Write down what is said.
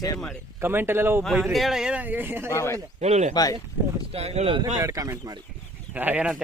Share ಮಾಡಿ. Comment ಅಲ್ಲೆಲ್ಲ ಬೈದ್ರಿ. ಹೇಳು. ಬಾಯ್. ಕಮೆಂಟ್ ಮಾಡಿ. ಏನಂತ?